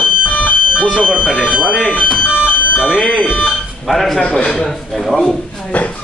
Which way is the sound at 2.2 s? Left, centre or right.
Left.